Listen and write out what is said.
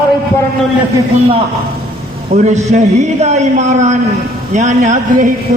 പറന്നുല്ലസിക്കുന്ന ഒരു ഷഹീദായി മാറാൻ ഞാൻ ആഗ്രഹിക്കുന്നു.